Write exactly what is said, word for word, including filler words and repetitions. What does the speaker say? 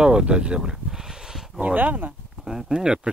Отдать землю. Вот. Недавно? Нет,